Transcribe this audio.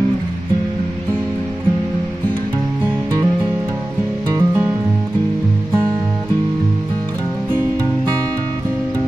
(no speech)